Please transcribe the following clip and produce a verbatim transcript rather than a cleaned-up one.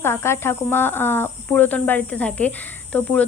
কাকা ঠাকুমা পুরাতন বাড়িতে থাকে, তো পুরো।